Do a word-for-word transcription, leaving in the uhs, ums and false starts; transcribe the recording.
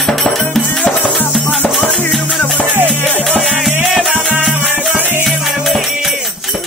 మన ఊరికి.